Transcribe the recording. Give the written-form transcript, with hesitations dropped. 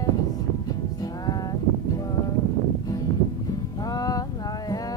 Sad world. All I